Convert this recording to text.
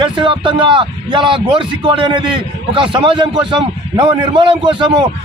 దేశవ్యాప్తంగా ఇలా గోర్ సిక్వాడి అనేది ఒక సమాజం కోసం, నవ నిర్మాణం కోసము.